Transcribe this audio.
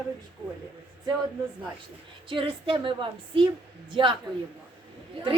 В школі. Це однозначно. Через те ми вам всім дякуємо.